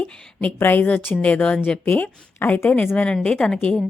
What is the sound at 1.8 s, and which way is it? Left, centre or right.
Speech, left.